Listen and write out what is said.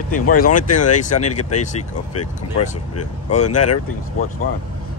Everything works. The only thing that AC, I need to get the AC fixed, compressor. Yeah. Other than that, everything works fine.